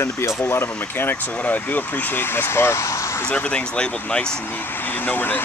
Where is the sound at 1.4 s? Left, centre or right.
Left.